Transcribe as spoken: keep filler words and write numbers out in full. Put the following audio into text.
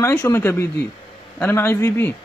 معيش omega PD، أنا معي VB.